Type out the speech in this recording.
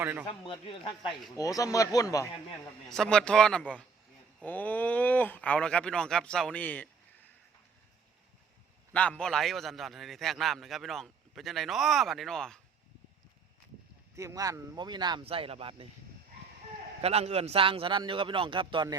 นี่เนาะ ซัมเมิดอยู่ทางใต้ โอ้ ซัมเมิดพุ่นบ่ แม่น แม่นครับ แม่น ซัมเมิดท่อนั่นบ่ โอ้ เอาละครับพี่น้องครับ เช้านี้น้ำบ่ไหลว่าซั่น ตอนนี้แท็งก์น้ำนะครับพี่น้อง เป็นจังได๋เนาะบัดนี้เนาะ ทีมงานบ่มีน้ำใช้ละบัดนี้ กำลังเอิ้นช่างสนั่นอยู่ครับพี่น้องครับ ตอนนี้